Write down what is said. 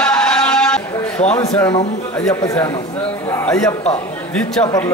స్వామి శరణం, అయ్యప్ప శరణం. అయ్యప్ప దీక్షాపరులు.